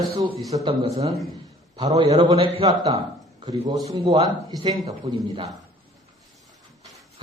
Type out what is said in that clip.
수 있었던 것은 바로 여러분의 피와 땀 그리고 숭고한 희생 덕분입니다.